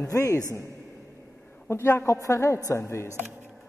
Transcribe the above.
Wesen. Und Jakob verrät sein Wesen.